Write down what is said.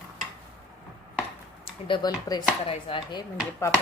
Double press करायचं आहे, म्हणजे पापड.